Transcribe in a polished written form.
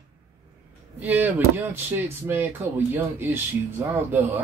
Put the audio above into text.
Yeah, but young chicks, man, come with young issues. I don't know.